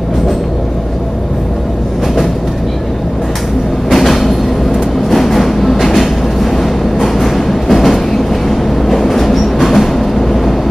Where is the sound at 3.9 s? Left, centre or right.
Centre.